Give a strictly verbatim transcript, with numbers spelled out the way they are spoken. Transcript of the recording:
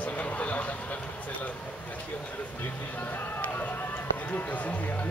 Zeller und dann Zeller, Lackierung, alles Mögliche. Ja gut, da sind wir ja alle.